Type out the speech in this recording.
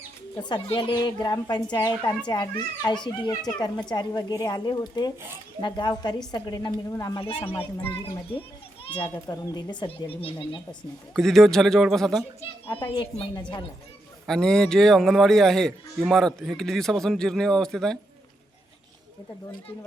तर सध्याले ग्रामपंचायत, आमचे ICDSचे कर्मचारी वगैरे आले होते ना, गावकरी सगळ्यांना मिळून आम्हाला समाज मंदिरमध्ये जागा करून दिली सध्याले मुलांना बसण्याकरिता. किती दिवस झाले जवळपास आता? आता एक महिना झाला. आणि जे अंगणवाडी आहे इमारत, हे किती दिवसापासून जीर्ण अवस्थेत आहे? ते तर 2-3.